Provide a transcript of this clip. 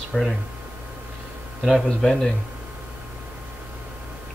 Spreading. The knife was bending.